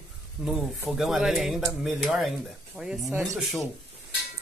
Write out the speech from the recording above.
No fogão a lenha ainda, melhor ainda. Olha só, gente. Muito Show.